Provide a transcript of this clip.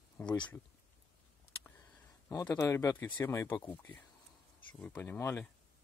Вышлют. Ну вот это, ребятки, все мои покупки. Чтобы вы понимали.